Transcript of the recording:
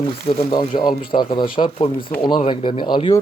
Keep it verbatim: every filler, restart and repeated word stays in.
Mix'i zaten daha önce almıştı arkadaşlar. Polimix'in olan renklerini alıyor.